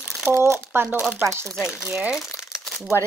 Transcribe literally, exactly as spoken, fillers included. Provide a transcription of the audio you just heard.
Whole bundle of brushes right here. What